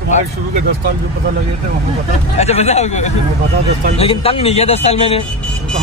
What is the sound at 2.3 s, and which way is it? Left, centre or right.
A man's voice, left.